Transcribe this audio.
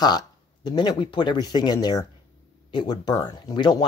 Hot. The minute we put everything in there, it would burn. And we don't want